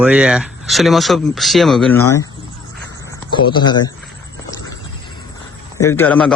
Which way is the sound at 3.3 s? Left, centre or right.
Centre.